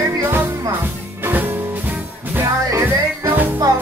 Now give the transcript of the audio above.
Yours mama. Now it ain't no fault.